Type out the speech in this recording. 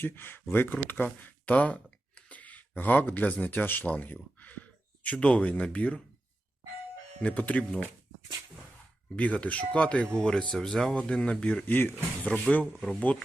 Викрутка та гак для зняття шлангів. Чудовий набір. Не потрібно бігати шукати, як говориться, взяв один набір і зробив роботу.